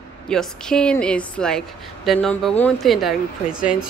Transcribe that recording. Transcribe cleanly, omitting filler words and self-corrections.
Your skin is like the number one thing that represents